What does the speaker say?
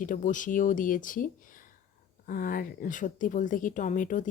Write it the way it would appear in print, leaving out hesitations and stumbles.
বসিয়েও দিয়েছি। আর সত্যি বলতে কি টমেটো।